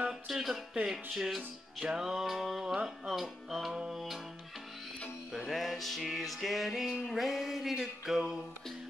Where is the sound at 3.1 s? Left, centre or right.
Centre.